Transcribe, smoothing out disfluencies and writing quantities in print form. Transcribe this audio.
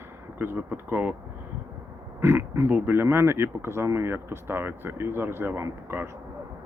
Якось випадково був біля мене і показав мені, як то ставиться. І зараз я вам покажу.